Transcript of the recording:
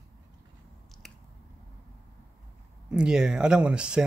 Yeah, I don't want to sound